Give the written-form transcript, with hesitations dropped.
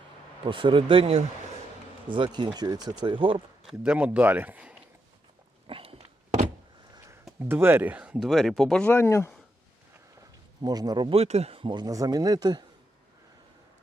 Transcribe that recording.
Посередині закінчується цей горб. Йдемо далі. Двері. Двері по бажанню. Можна робити, можна замінити.